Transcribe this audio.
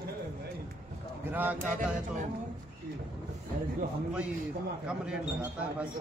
ग्राहक आता है तो वही कम रेट लगाता है बस।